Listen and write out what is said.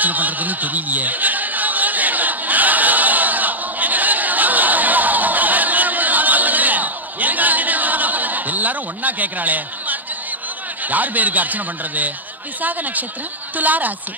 என்ன பண்றதுன்னு தெரியலையே. எல்லாரும் ஒன்னா கேக்குறாளே, யார் பேருக்கு அர்ச்சனை பண்றது? விசாக நட்சத்திரம், துலா ராசி.